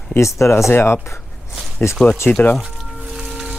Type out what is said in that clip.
इस तरह से आप इसको अच्छी तरह।